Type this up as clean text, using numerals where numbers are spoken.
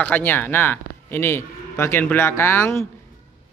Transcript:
Nah, ini bagian belakang.